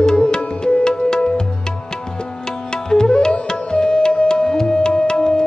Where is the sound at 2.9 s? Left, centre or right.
Centre.